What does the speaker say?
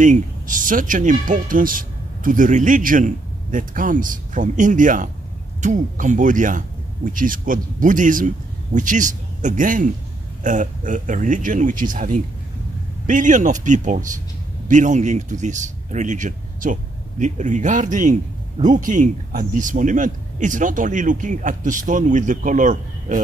Such an importance to the religion that comes from India to Cambodia, which is called Buddhism, which is again a religion which is having billions of peoples belonging to this religion. So regarding looking at this monument, it's not only looking at the stone with the color.